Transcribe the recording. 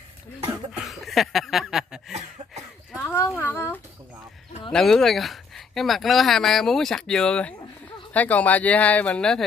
Ngọt không? Ngọt không? Nào ngước lên cái mặt nó hai mà muốn sặc dừa rồi. Thấy còn bà chị hai mình đó thì.